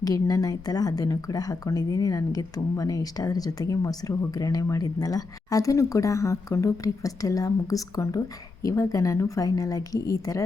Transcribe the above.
ಗಿಣ್ಣನ ಐತಲ್ಲ, ಅದನ್ನು ಕೂಡ ಹಾಕ್ಕೊಂಡಿದ್ದೀನಿ. ನನಗೆ ತುಂಬಾ ಇಷ್ಟ. ಅದ್ರ ಜೊತೆಗೆ ಮೊಸರು ಒಗ್ಗರಣೆ ಮಾಡಿದ್ನಲ್ಲ, ಅದನ್ನು ಕೂಡ ಹಾಕ್ಕೊಂಡು ಬ್ರೇಕ್ಫಾಸ್ಟ್ ಎಲ್ಲ ಮುಗಿಸ್ಕೊಂಡು ಇವಾಗ ನಾನು ಫೈನಲಾಗಿ ಈ ಥರ.